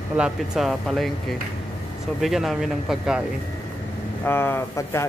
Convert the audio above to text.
Malapit sa palengke. So bigyan namin ng pagkain. Pagkain.